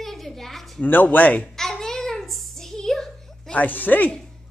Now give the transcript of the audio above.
No way. I landed on here. I see.